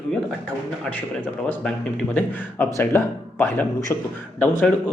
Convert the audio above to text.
घेऊयात. 58,800पर्यंतचा प्रवास बँक निफ्टीमध्ये अपसाईडला पाहायला मिळू शकतो. डाऊनसाईड.